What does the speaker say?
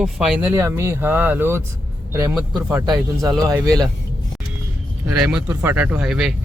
Finally आम्ही हा आलोच रहिमतपूर फाटा. इथून चाललो हायवेला, रहिमतपूर फाटा टू हायवे.